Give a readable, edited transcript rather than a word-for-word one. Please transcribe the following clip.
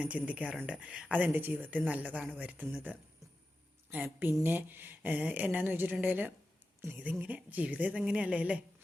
ചിന്തിക്കാറുണ്ട്. അതെന്റെ ജീവിതത്തിൽ നല്ലതാണ് വരുത്തുന്നത്. പിന്നെ എന്നാന്ന് വെച്ചിട്ടുണ്ടെങ്കിൽ ഇതിങ്ങനെ ജീവിതം ഇതെങ്ങനെയല്ലേ അല്ലേ?